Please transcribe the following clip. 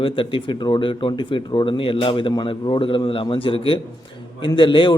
30 feet road, 20 feet ரோடுன்னு எல்லா விதமான ரோடுகளும் இதில் அமைஞ்சிருக்கு. இந்த லே.